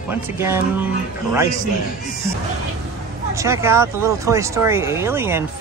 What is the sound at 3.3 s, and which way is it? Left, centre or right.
Speech, centre.